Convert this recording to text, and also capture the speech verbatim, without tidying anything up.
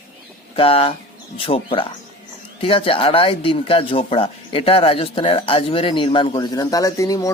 কা ঝোপড়া, ঠিক আছে, আড়াই দিন কা ঝোপড়া, এটা রাজস্থানের আজমেরে নির্মাণ করেছিলেন। তাহলে তিনি মোট।